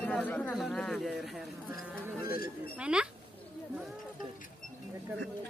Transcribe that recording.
मैना।